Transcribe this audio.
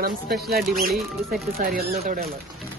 Special അടിപൊളി set സാരികളാണ് ഇവിടെ ഉള്ളത്.